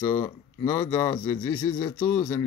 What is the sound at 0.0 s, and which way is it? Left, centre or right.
Speech, centre.